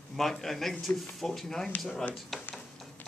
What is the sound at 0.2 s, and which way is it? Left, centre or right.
Speech, centre.